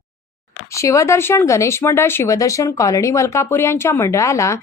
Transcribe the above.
शिवदर्शन गणेश मंडळ, शिवदर्शन कॉलनी, मलकापूर यांच्या मंडळाला.